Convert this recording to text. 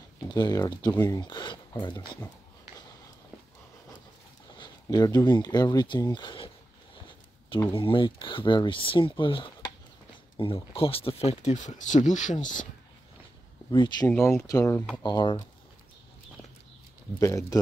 They are doing, I don't know, they are doing everything to make very simple, cost-effective solutions, which in long term are bad.